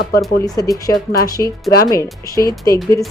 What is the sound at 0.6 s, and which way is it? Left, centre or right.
Speech, centre.